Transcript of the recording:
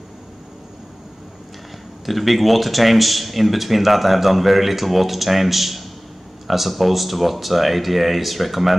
Did a big water change. In between that I have done very little water change as opposed to what ADA is recommending.